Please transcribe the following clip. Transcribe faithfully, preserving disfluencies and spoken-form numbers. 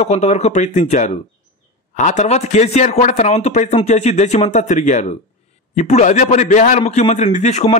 కొంతవరకు ప్రయత్నించారు. ఆ తర్వాత కేసీఆర్ కూడా తన వంతు ప్రయత్నం చేసి దేశమంతా తిరిగారు. ఇప్పుడు అదే పని బీహార్ ముఖ్యమంత్రి నితీష్ కుమార్.